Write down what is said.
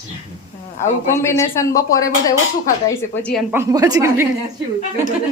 હા, આવું કોમ્બિનેશન બપોરે બધા ઓછું ખાતા હશે, ભજીયા ને પાઉંભાજી.